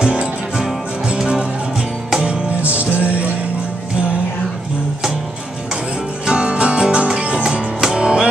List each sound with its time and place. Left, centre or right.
0.0 s music: right
2.2 s music: right
6.2 s music: right